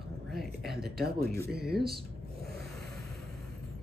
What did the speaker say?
All right, and the W is.